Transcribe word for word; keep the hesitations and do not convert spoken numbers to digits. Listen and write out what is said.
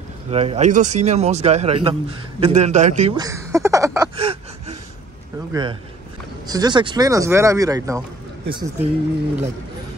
Right. Are you the senior most guy right now in the entire team? Okay. So just explain us, where are we right now? This is the like.